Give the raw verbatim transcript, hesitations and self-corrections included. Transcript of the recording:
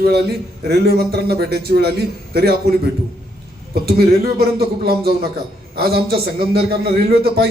वेळ आली, रेल्वे मंत्र्यांना भेटायची वेळ आली तरी आपण भेटू, पण तुम्ही रेल्वेपर्यंत खूप लांब जाऊ नका. आज आमच्या संगमनेरकरांना रेल्वे तर पाहिजे.